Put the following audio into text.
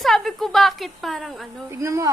Sabi ko bakit parang ano. Tignan mo.